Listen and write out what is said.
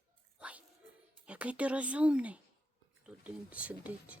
Ой, який ти розумний. Тут один сидить.